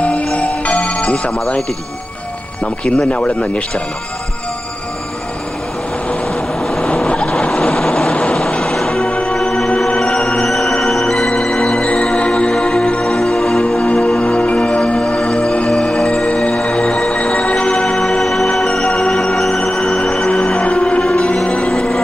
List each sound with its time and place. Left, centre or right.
0.0 s music: left
2.6 s speech: left
7.1 s vehicle: left
8.5 s music: centre
9.0 s music: left
17.6 s music: centre
18.8 s music: centre
19.3 s music: centre; by 21.0 s left
21.0 s music: centre